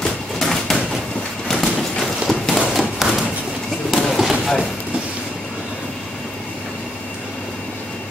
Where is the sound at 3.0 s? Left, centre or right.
Centre.